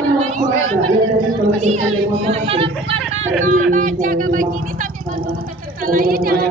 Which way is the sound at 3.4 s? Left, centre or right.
Right.